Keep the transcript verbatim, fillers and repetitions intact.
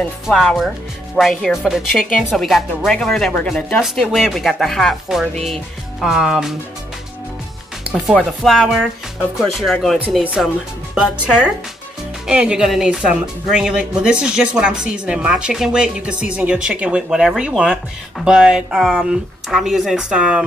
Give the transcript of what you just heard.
Flour right here for the chicken. So we got the regular that we're gonna dust it with. We got the hot for the um, for the flour. Of course, you are going to need some butter, and you're gonna need some granulate. Well, this is just what I'm seasoning my chicken with. You can season your chicken with whatever you want, but um, I'm using some.